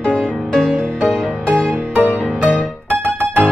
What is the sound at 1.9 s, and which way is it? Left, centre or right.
Music, right.